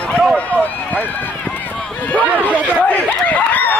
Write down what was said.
Right.